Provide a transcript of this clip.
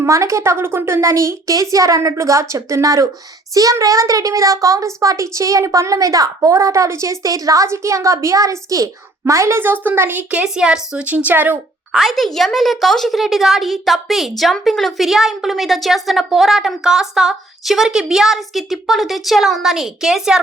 మనకే తగులుకుంటుందని కేసీఆర్ అన్నట్లుగా చెప్తున్నారు. సీఎం రేవంత్ రెడ్డి మీద కాంగ్రెస్ పార్టీ చేయని పనుల మీద పోరాటాలు చేస్తే రాజకీయంగా బీఆర్ఎస్ కి మైలేజ్ వస్తుందని కేసీఆర్ సూచించారు. అయితే ఎమ్మెల్యే కౌశిక్ రెడ్డి గాడి తప్పి జంపింగ్లు, ఫిర్యాయింపుల మీద చేస్తున్న పోరాటం కాస్త చివరికి బీఆర్ఎస్ కి తిప్పలు తెచ్చేలా ఉందని కేసీఆర్.